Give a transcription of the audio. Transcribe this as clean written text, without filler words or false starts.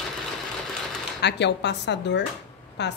Aqui é o passador, passa.